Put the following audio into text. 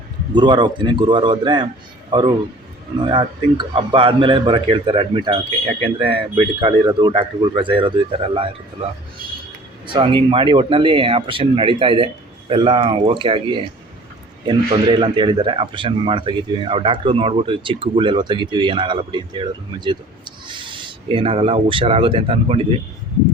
ಗುರುವಾರ ಹೋಗ್ತೀನಿ. ಗುರುವಾರ ಹೋದರೆ ಅವರು I think ಹಬ್ಬ ಆದಮೇಲೆ ಬರೋಕೆ ಹೇಳ್ತಾರೆ ಅಡ್ಮಿಟ್ ಆಗೋಕ್ಕೆ. ಯಾಕೆಂದರೆ ಬೆಡ್ ಖಾಲಿ ಇರೋದು, ಡಾಕ್ಟ್ರುಗಳು ರಜೆ ಇರೋದು, ಈ ಥರ ಎಲ್ಲ ಇರುತ್ತಲ್ವ. ಸೊ ಹಂಗೆ ಹಿಂಗೆ ಮಾಡಿ ಒಟ್ಟಿನಲ್ಲಿ ಆಪ್ರೇಷನ್ ನಡೀತಾ ಇದೆ. ಎಲ್ಲ ಓಕೆ ಆಗಿ ಏನು ತೊಂದರೆ ಇಲ್ಲ ಅಂತ ಹೇಳಿದ್ದಾರೆ. ಆಪ್ರೇಷನ್ ಮಾಡಿ ತೆಗಿತೀವಿ. ಅವ್ರು ಡಾಕ್ಟ್ರು ನೋಡ್ಬಿಟ್ಟು ಚಿಕ್ಕ ಗುಳ್ಳೆ ಅಲ್ವಾ, ತೆಗಿತೀವಿ, ಏನಾಗಲ್ಲ ಬಿಡಿ ಅಂತ ಹೇಳಿದ್ರು. ಮಜ್ಜಿದು ಏನಾಗಲ್ಲ, ಹುಷಾರಾಗುತ್ತೆ ಅಂತ ಅಂದ್ಕೊಂಡಿದ್ವಿ.